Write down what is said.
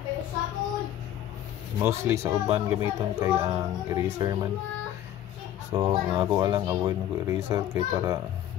Mostly sa uban gamiton kay ang eraser man. So ang ako lang, avoid ko eraser kay para.